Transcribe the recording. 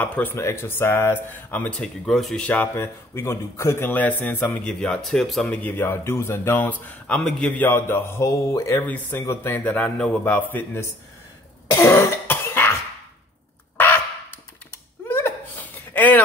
Personal exercise. I'm gonna take you grocery shopping. We're gonna do cooking lessons. I'm gonna give y'all tips. I'm gonna give y'all do's and don'ts. I'm gonna give y'all the whole, every single thing that I know about fitness. And